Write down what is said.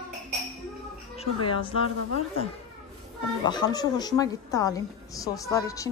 Şu beyazlar da var da. Hadi bakalım, şu hoşuma gitti, alayım. Soslar için.